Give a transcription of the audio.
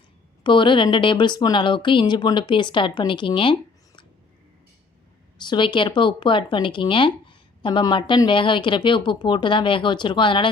இப்போ ஒரு 2 table spoon அளவுக்கு இஞ்சி பூண்டு பேஸ்ட் ஆட் பண்ணிக்கிங்க. சுவைக்கேற்ப உப்பு ஆட் பண்ணிக்கிங்க. நம்ம மட்டன் வேக வைக்கிறப்பே உப்பு போட்டு தான் வேக வச்சுருக்கோம். அதனால்.